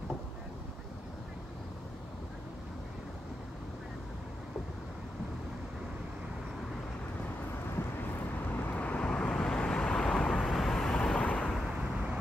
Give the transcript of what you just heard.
(no speech)